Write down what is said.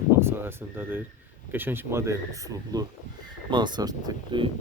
Sahəsindədir. Qəşəng modern üslublu mansard tipli.